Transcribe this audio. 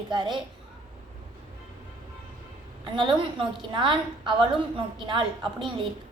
எழுதியிருக்காரு. அண்ணலும் நோக்கினான் அவளும் நோக்கினாள் அப்படின்னு எழுதியிருக்கு.